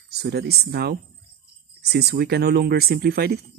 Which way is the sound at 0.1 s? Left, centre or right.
Right.